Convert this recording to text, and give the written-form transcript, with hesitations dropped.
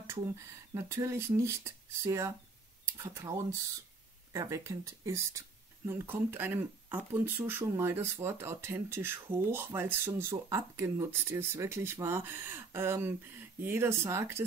Natürlich nicht sehr vertrauenserweckend ist. Nun kommt einem ab und zu schon mal das Wort authentisch hoch, weil es schon so abgenutzt ist, wirklich wahr. Jeder sagt